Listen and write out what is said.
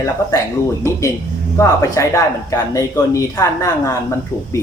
เราก็แต่งรูอีกนิดนึงก็เอาไปใช้ได้เหมือนกันในกรณีถ้าหน้างานมันถูกบีบ